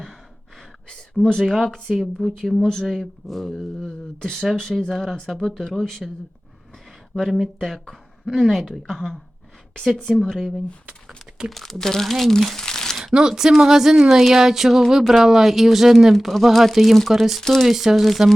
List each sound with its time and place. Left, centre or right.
0.9 s a sound: centre
1.9 s speech: centre
2.6 s speech: centre
7.2 s speech: centre
8.3 s speech: centre
8.5 s speech: centre
13.1 s speech: centre
17.7 s speech: centre